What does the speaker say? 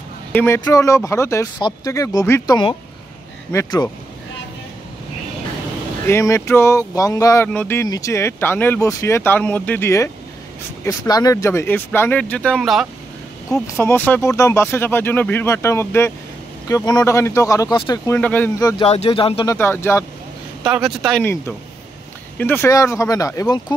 এই মেট্রো হলো ভারতের সবথেকে গভীরতম মেট্রো। এই মেট্রো গঙ্গা নদীর নিচে টানেল বসিয়ে তার মধ্যে দিয়ে এসপ্ল্যানেড যাবে। এসপ্ল্যানেড যেতে আমরা খুব সমস্যায় পড়তাম বাসে চাপার জন্য, ভিড়ভাট্টার মধ্যে কেউ 15 টাকা নিত, কারো কাছ থেকে 20 টাকা নিত, যা যে জানতো না তার কাছে তাই নিত, কিন্তু ফেয়ার হবে না এবং খুব।